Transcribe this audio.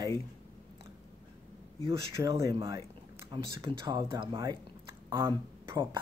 You Australian, mate. I'm sick and tired of that, mate. I'm proper.